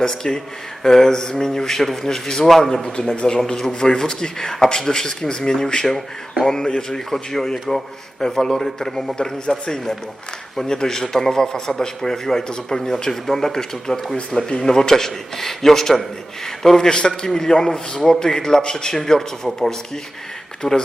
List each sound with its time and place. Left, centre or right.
0.0 s speech: left
2.9 s a man's voice: left
4.4 s a man's voice: centre
20.6 s speech: left